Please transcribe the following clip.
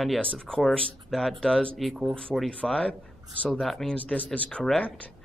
And yes, of course, that does equal 45. So that means this is correct.